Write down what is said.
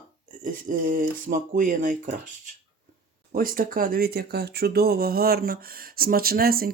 Смакує найкраще. Ось така, дивіться, яка чудова, гарна, смачнесенька.